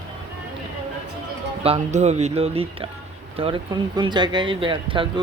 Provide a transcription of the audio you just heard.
বান্ধবী ললিতা, তোর কোন কোন জায়গায় ব্যথা গো?